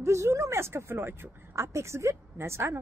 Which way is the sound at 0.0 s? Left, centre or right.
Right.